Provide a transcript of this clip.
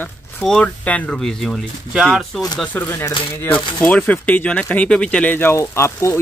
410 rupees जी only, 410 रुपए net देंगे जी आपको। 450 जो है ना, कहीं पे भी चले जाओ आपको।